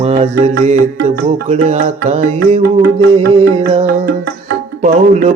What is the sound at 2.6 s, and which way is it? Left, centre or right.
Music, right.